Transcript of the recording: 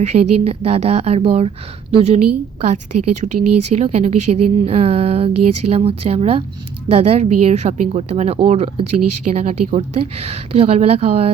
সেদিন দাদা আর বর দুজনেই কাজ থেকে ছুটি নিয়েছিল, কেন কি সেদিন গিয়েছিলাম হচ্ছে আমরা দাদার বিয়ের শপিং করতে, মানে ওর জিনিস কেনাকাটি করতে। তো সকালবেলা খাওয়া।